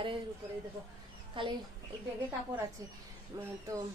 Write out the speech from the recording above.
উপরে দেখো খালি ব্যাগে কাপড় আছে। তো।